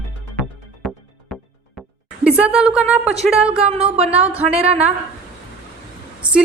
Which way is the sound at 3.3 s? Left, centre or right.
Centre.